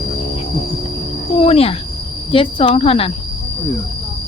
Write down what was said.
ปูเนี่ย 72 เท่านั้น เออ